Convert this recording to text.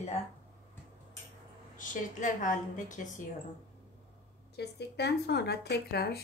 Şeritler halinde kesiyorum. Kestikten sonra tekrar